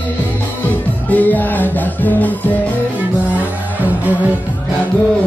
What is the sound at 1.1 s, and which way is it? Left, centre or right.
Music, left.